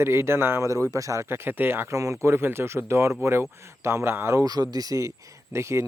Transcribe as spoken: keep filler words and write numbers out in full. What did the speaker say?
এইটা না, আমাদের ওই পাশে আরেকটা খেতে আক্রমণ করে ফেলছে ওষুধ দেওয়ার পরেও। তো আমরা আরও ওষুধ দিছি, দেখি।